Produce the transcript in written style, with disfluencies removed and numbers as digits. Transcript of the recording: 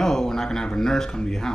And I can have a nurse come to your house.